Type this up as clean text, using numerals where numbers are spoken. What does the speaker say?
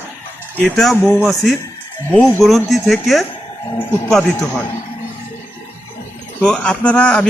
এটা মৌমাছির মৌ গ্রন্থি থেকে উৎপাদিত হয়। তো আপনারা আমি